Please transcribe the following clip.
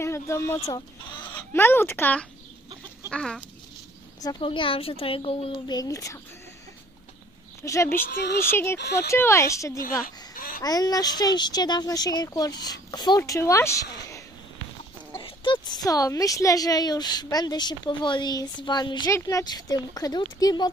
Wiadomo co. Malutka. Aha. Zapomniałam, że to jego ulubienica. Żebyś ty mi się nie kwoczyła jeszcze, Diva. Ale na szczęście dawno się nie kwoczyłaś. To co? Myślę, że już będę się powoli z wami żegnać w tym krótkim